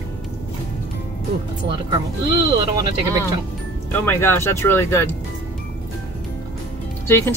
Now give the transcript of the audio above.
Ooh, that's a lot of caramel. Ooh, I don't want to take a big chunk. Oh my gosh, that's really good. So you can